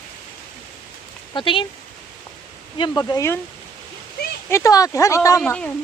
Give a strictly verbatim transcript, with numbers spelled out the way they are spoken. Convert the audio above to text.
Patingin. Yan baga yun. Ito ate, hani tama. Oo, Yan, yan.